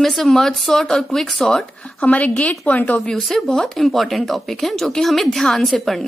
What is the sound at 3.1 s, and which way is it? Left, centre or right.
A woman's voice, centre.